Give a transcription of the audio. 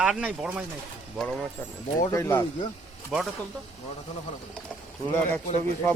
আর নাই, বড় মাছ নাই। বড় মাছ আর নেই। এটাই last। বড়টা তোল তো। তুলে একটা ছবি সব।